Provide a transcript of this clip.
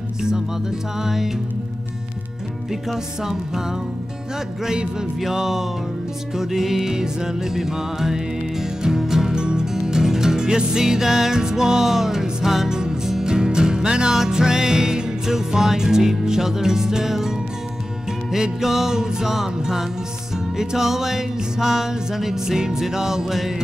Some other time, because somehow that grave of yours could easily be mine. You see, there's wars, Hans. Men are trained to fight each other still. It goes on, Hans, it always has, and it seems it always.